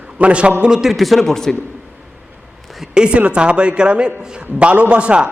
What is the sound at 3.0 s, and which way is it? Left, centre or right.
A man's voice, right.